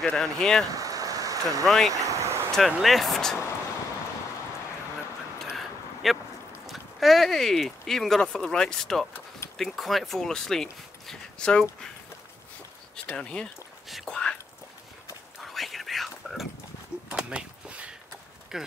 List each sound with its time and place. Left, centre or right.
0.0 s speech: centre
0.7 s a sound: right
1.7 s speech: centre
2.0 s vehicle: right
2.5 s speech: centre
6.0 s speech: centre
13.0 s speech: centre
13.8 s speech: centre
14.1 s whispering: centre
15.4 s whispering: centre
17.1 s a sound: centre
18.5 s speech: centre